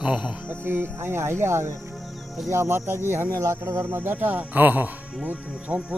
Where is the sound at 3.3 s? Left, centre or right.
Right.